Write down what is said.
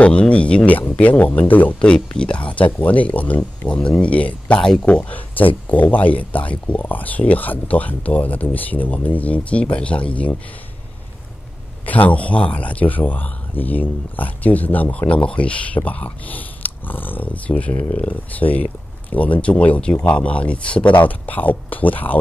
我们已经两边我们都有对比的哈，在国内我们也待过，在国外也待过啊，所以很多很多的东西呢，我们已经基本上已经看化了，就说已经啊，就是那么回事吧哈，啊，就是所以我们中国有句话嘛，你吃不到葡萄。